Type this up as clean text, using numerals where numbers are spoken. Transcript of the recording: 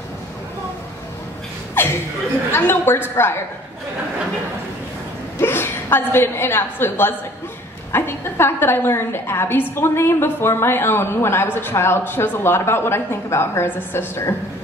I'm the worst crier. Has been an absolute blessing. I think the fact that I learned Abby's full name before my own when I was a child shows a lot about what I think about her as a sister.